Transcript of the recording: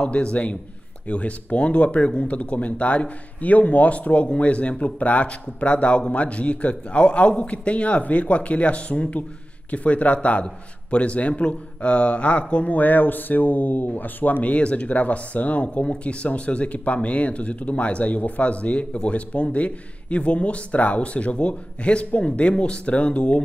Desenho. Eu respondo a pergunta do comentário e eu mostro algum exemplo prático para dar alguma dica, algo que tenha a ver com aquele assunto que foi tratado. Por exemplo, como é a sua mesa de gravação, como que são os seus equipamentos e tudo mais. Aí eu vou responder e vou mostrar, ou seja, eu vou responder mostrando ou